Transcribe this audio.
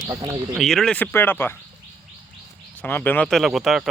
ಈರುಳ್ಳಿ ಸಿಪ್ಪೆ ಇಡಪ್ಪ, ಚೆನ್ನಾಗಿ ಬೆಂದತ್ತ ಇಲ್ಲ ಗೊತ್ತಾಗ.